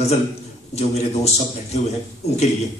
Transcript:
गज़ल जो मेरे दोस्त सब बैठे हुए हैं उनके लिए।